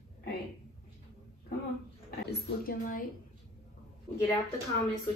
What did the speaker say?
All right, come on. It's looking like. Get out the comments what